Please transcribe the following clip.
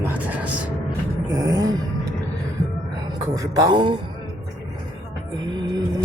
Ma teraz. Courbon.